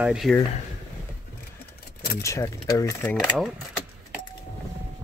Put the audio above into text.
Here and check everything out.